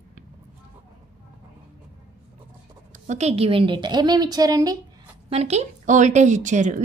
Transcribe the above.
Okay, given data ఏమేమి ఇచ్చారండి మనకి? వోల్టేజ్ ఇచ్చారు.